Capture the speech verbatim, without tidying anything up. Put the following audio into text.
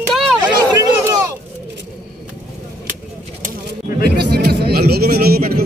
Logo మీద logo పెట్టుకో.